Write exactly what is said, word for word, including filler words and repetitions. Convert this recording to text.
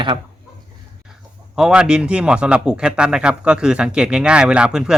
ครับ เพราะว่าดินที่เหมาะสำหรับปลูกแคคตัสนะครับ ก็คือสังเกตง่ายๆเวลาเพื่อนๆ